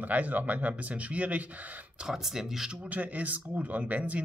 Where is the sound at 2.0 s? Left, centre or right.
Centre.